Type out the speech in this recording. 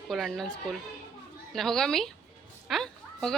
School, ಅಣ್ಣನ school. ನಾ ಹೋಗಮ್ಮಿ? ಹಾಂ, ಹೋಗ.